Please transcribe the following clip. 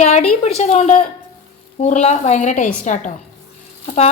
അടി പിടിച്ചതുകൊണ്ട് ഉരുള ഭയങ്കര ടേസ്റ്റാട്ടോ. അപ്പോൾ.